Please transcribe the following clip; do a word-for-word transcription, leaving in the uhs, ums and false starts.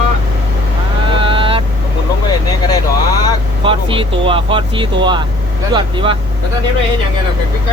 ปาด หมุนลงไปแน่ก็ได้ดอก คอดสี่ตัวคอดสี่ตัว ยอดดีวะ แต่ตอนนี้ไม่เห็นอย่างไงเราก็